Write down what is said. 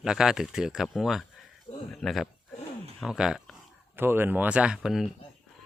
ราคาถึกๆครับงัว นะครับ เฮาก็ โทรเอิ้นหมอซะเพิ่น